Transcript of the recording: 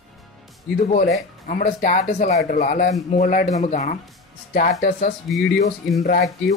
ഇതുപോലെ നമ്മുടെ സ്റ്റാറ്റസുകളായിട്ടുള്ള, അല്ല മുകളിലായിട്ട് നമുക്ക് കാണാം statuses, videos, interactive.